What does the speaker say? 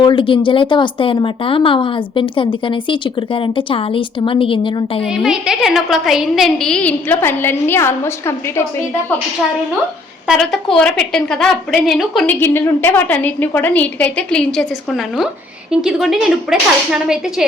బోల్డ్ గింజలు అయితే వస్తాయన్నమాట. మా హస్బెండ్కి అందుకనేసి చిక్కుడుకాయలు అంటే చాలా ఇష్టం, అన్ని గింజలు ఉంటాయని. అయితే 10 o'clock అయ్యిందండి. ఇంట్లో పనులన్నీ ఆల్మోస్ట్ కంప్లీట్ అయిపోయింది. పప్పుచారును తర్వాత కూర పెట్టాను కదా, అప్పుడే నేను కొన్ని గిన్నెలు ఉంటే వాటన్నిటిని కూడా నీట్గా అయితే క్లీన్ చేసేసుకున్నాను. ఇంక ఇదిగోండి, నేను ఇప్పుడే తలస్నానం అయితే.